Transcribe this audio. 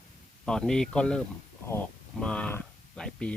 ตอนนี้ก็เริ่มออกมาหลายปี